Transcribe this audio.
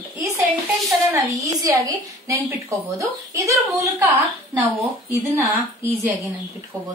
ಈ ಸೆಂಟೆನ್ಸ್ ಅನ್ನ ನಾವು ಈಸಿಯಾಗಿ ನೆನ್ಪಿಟ್ಕೋಬಹುದು. ಇದರ ಮೂಲಕ ನಾವು ಇದನ್ನ ಈಸಿಯಾಗಿ ನೆನ್ಪಿಟ್ಕೋಬಹುದು.